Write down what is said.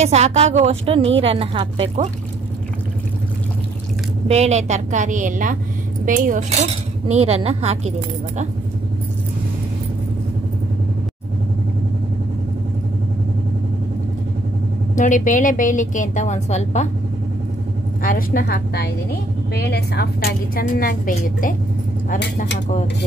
ಸಾಕಾಗುವಷ್ಟು ನೀರನ್ನು ಹಾಕಬೇಕು. ಬೇಳೆ ತರಕಾರಿ ಎಲ್ಲ ಬೇಯುವಷ್ಟು ನೀರನ್ನು ಹಾಕಿದ್ದೀನಿ. ಇವಾಗ ನೋಡಿ, ಬೇಳೆ ಬೇಯಲಿಕ್ಕೆ ಅಂತ ಒಂದು ಸ್ವಲ್ಪ ಅರಶಿನ ಹಾಕ್ತಾ ಇದ್ದೀನಿ. ಬೇಳೆ ಸಾಫ್ಟಾಗಿ ಚೆನ್ನಾಗಿ ಬೇಯುತ್ತೆ ಅರಶಿನ ಹಾಕೋದ್ರಿಂದ.